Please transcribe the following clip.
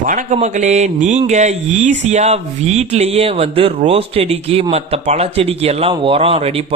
வணக்கம் மக்களே, நீங்க ஈஸியா வீட்லயே வந்து ரோஸ் செடிக்கு மற்ற பழச்செடிக்கு எல்லாம் உரம் ரெடி.